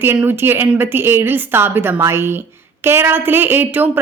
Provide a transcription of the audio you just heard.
1887-ൽ സ്ഥാപിതമായി. കേരളത്തിലെ ഏറ്റവും